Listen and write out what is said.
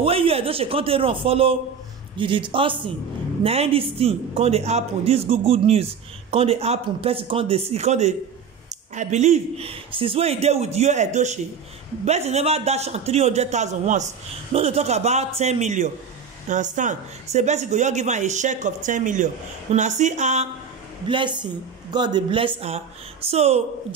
When Yul Edochie come take run follow Judith Austin, na im this thing come dey happen, this good good news come dey happen. Person come dey see, come dey. I believe since wey e dey with Yul Edochie, person never dash am 300,000 once. No dey talk about 10 million. Understand? Say person go just give am a check of 10 million. Una see how blessing, God dey bless her. So.